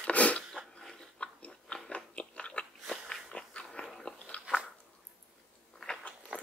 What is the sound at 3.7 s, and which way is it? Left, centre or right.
Dog, centre.